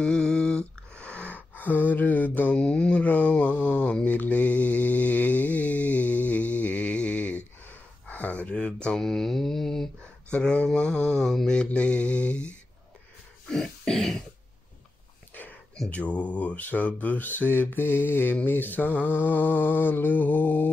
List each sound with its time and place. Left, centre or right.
0.0 s a sound: centre; by 2.5 s left
2.5 s a sound: centre
9.0 s mantra: centre
10.3 s speech: centre
11.5 s mantra: centre
13.5 s throat clearing: centre
15.9 s speech: left